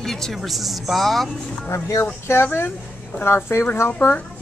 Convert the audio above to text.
YouTubers. This is Bob, and I'm here with Kevin and our favorite helper,